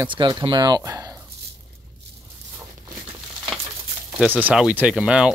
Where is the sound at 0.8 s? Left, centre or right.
Right.